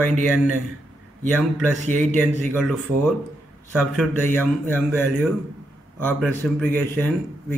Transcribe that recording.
Find n. M plus 8n is equal to 4. Substitute the m value. After simplification, we